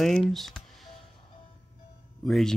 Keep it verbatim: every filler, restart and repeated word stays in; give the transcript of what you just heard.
Flames. Raging.